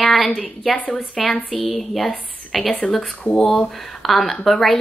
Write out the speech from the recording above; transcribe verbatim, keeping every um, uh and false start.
And yes, it was fancy. Yes, I guess it looks cool. Um, but Riley